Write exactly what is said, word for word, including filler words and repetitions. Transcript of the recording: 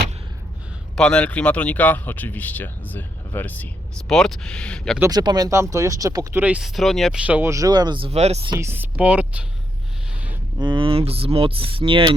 Panel Klimatronika oczywiście z wersji Sport. Jak dobrze pamiętam, to jeszcze po której stronie przełożyłem z wersji Sport mm, wzmocnienie.